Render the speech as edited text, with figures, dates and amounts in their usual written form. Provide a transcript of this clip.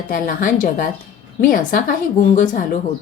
त्या लहान जगात मी असा काही गुंग झालो होतो.